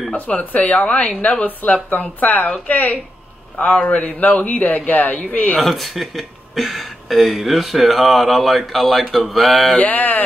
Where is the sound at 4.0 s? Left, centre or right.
Left.